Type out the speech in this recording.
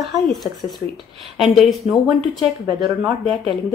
Highest success rate, and there is no one to check whether or not they are telling the